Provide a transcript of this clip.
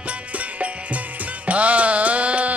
(no speech)